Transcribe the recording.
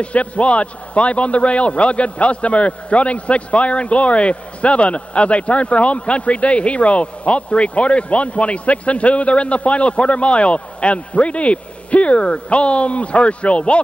Ship's Watch, 5 on the rail, Rugged Customer, trotting 6, Fire and Glory, 7 as they turn for home, Country Day Hero, off three quarters, 1:26 and 2. They're in the final quarter mile, and 3 deep. Here comes Herschel.